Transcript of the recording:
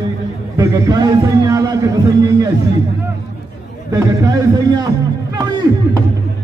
Daga kayan sanya za ka ga sanyin yashi, daga kayan sanya nauyi.